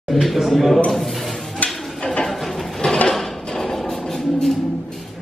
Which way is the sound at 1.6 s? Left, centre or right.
Left.